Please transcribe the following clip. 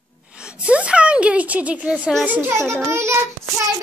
Siz hangi içecekleri seversiniz Bizim köyde pardon? böyle şerbet.